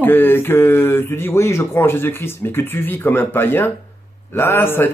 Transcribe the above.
Que tu dis oui, je crois en Jésus-Christ, mais que tu vis comme un païen, là, ça va être